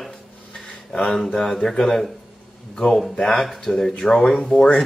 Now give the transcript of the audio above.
And they're gonna go back to their drawing board.